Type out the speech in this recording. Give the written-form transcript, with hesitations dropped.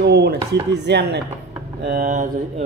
Này, Citizen này, rồi.